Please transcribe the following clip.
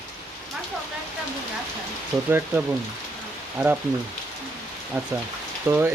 আমার ছোট একটা বোন আছে। ছোট একটা বোন আর আপনি। আচ্ছা, তো।